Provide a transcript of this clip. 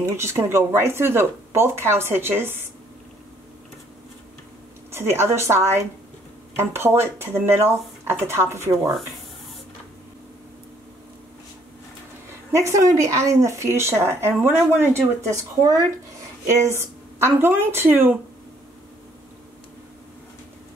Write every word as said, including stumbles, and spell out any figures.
You're just gonna go right through the both cow hitches to the other side and pull it to the middle at the top of your work. Next, I'm gonna be adding the fuchsia, and what I wanna do with this cord is I'm going to